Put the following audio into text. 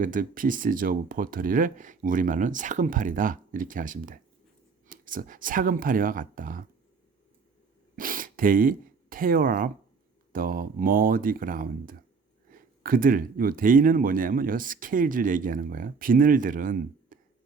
Pieces of pottery를 우리말로는 사금파리다. 이렇게 하시면 돼. 그래서 사금파리와 같다. They tear up the muddy ground. 그들, 요 they는 뭐냐면 요 scales를 얘기하는 거야. 비늘들은.